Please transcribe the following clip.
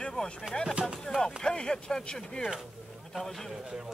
No, pay attention here.